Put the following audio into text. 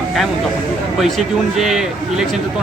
काय म्हणतो आपण, पैसे देऊन जे इलेक्शनचं तोंड.